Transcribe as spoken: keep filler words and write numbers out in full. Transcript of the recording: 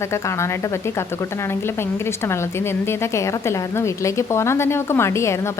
അതൊക്കെ കാണാനായിട്ട് പറ്റി. കത്തുക്കുട്ടനാണെങ്കിൽ ഭയങ്കര ഇഷ്ടം വെള്ളത്തിൽ നിന്ന് എന്ത് ചെയ്താൽ കയറത്തില്ലായിരുന്നു. വീട്ടിലേക്ക് പോകാൻ തന്നെ അവൾക്ക് മടിയായിരുന്നു.